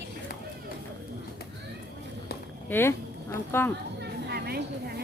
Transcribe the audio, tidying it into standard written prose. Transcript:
เอ๊ะมองกล้อง ถ่ายไหมพี่ถ่าย